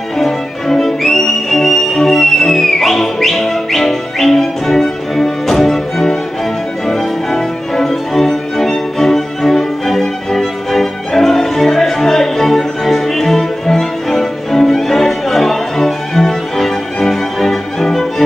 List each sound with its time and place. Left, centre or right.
0.2 s violin: centre
6.9 s music: centre